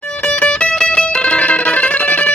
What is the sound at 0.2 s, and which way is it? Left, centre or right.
Music, left.